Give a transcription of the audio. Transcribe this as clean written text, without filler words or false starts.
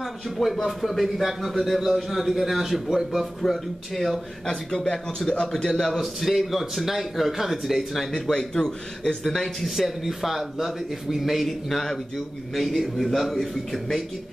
It's your boy Buff Cruh, baby, back on Upper Deck Levels. You know how I do go down. It's your boy Buff Cruh, do tell as we go back onto the upper deck levels. Today we're going tonight, or kind of today, tonight, midway through, is the 1975 Love It If We Made It. You know how we do. We made it. We love it if we can make it.